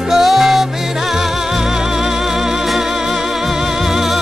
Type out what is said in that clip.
Coming out.